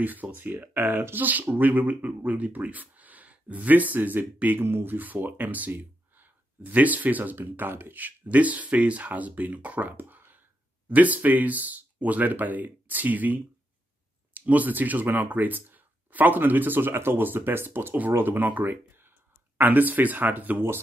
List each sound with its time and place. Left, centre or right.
0.0 s speech: right